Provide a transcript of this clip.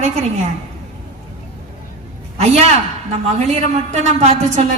உழைக்கிறீங்க? ஐயா, நான் மகளிரை மட்டும் நான் பார்த்து சொல்ல.